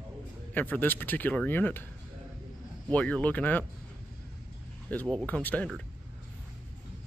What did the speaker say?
And for this particular unit, what you're looking at is what will come standard.